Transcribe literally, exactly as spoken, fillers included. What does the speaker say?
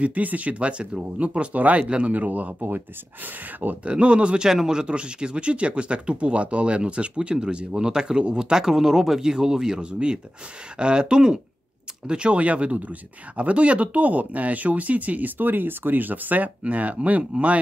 дві тисячі двадцять другого. Ну, просто рай для нумеролога, погодьтеся. От. Ну, воно, звичайно, може трошечки звучить якось так тупувато, але ну це ж Путін, друзі. Воно так, так воно робить в їх голові, розумієте? Е, тому... До чого я веду, друзі? А веду я до того, що у всій цій історії, скоріш за все, ми маємо